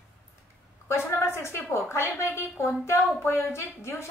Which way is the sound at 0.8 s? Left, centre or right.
Left.